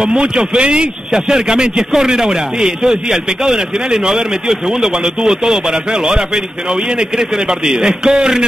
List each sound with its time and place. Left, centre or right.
0.4 s a man's voice: right